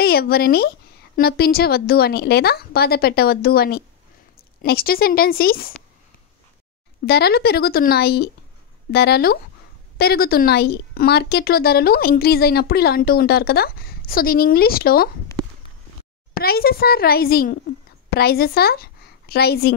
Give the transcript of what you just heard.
ఎవరిని నొప్పించవద్దు అని లేదా బాధ పెట్టవద్దు అని. Next sentence is ధరలు పెరుగుతున్నాయి. ధరలు పెరుగుతున్నాయి. మార్కెట్లో ధరలు ఇంక్రీజ్ అయినప్పుడు ఇలా అంటూ ఉంటారు కదా. సో దీని ఇంగ్లీష్లో prices are rising. Prices are rising.